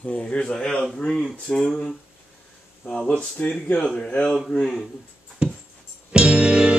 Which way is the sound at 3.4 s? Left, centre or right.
Left.